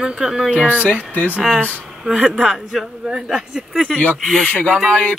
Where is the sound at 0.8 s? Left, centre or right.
Left.